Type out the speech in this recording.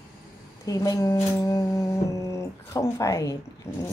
Thì mình không phải.